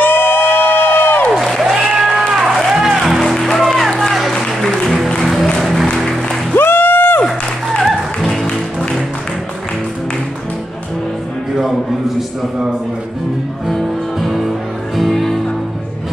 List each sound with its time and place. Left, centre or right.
0.0 s crowd: left
1.3 s applause: centre
1.7 s a sound: centre
2.7 s music: centre
3.3 s music: centre
5.2 s music: centre
6.5 s a sound: left
14.2 s music: centre